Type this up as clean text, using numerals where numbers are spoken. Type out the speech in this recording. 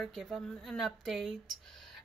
Give them an update.